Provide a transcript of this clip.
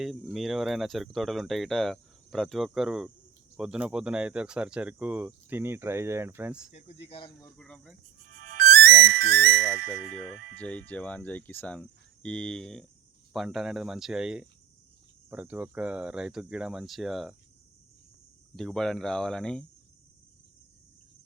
మీరెవరైనా చెరుకు తోటలు ఉంటాయి గిట ప్రతి ఒక్కరు పొద్దున పొద్దున అయితే ఒకసారి చెరుకు తిని ట్రై చేయండి ఫ్రెండ్స్. చెరుకు జీకాలని కోరుకుంటున్నాం friends. Thank you watch the video. జై జవాన్, జై కిసాన్. ఈ పంట అనేది మంచిగా అయ్యి ప్రతి ఒక్క రైతుకు కూడా మంచిగా దిగుబడి రావాలని.